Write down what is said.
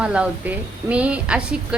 लावते मी अशी.